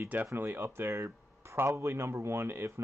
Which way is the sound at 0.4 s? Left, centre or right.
Right.